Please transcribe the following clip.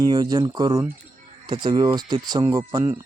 नियोजन करून त्याचं व्यवस्थित संगोपन.